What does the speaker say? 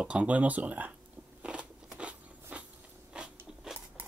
考えますよね。